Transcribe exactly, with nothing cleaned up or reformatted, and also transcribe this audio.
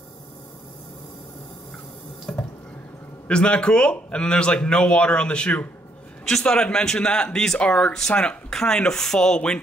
Isn't that cool? And then there's like no water on the shoe. Just thought I'd mention that. These are kind of, kind of fall winter.